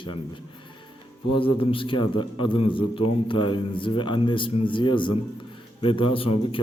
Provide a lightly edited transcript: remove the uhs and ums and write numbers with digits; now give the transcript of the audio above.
İşlemdir. Bu hazırladığımız kağıda adınızı, doğum tarihinizi ve anne isminizi yazın ve daha sonra bu